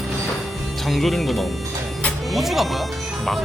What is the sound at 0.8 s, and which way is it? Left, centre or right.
Speech, centre.